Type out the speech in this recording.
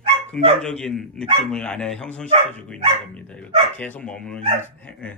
긍정적인 느낌을 안에 형성시켜주고 있는 겁니다. 이렇게 계속 머무는.